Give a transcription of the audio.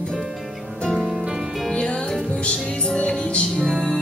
Я пушисто лечу.